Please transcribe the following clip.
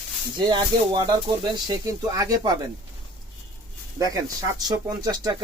যে আগে অর্ডার করবেন সে কিন্তু আগে পাবেন। দেখেন 750 টাকা।